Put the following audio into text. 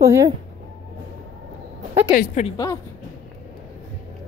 Here. That guy's pretty buff.